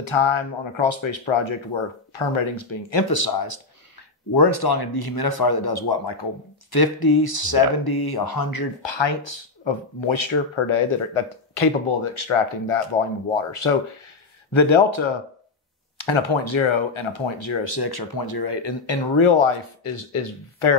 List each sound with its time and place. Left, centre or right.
0.0 s speech: left